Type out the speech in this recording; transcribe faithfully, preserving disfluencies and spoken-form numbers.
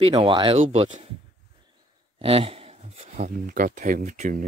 Been a while, but eh, I haven't got time to.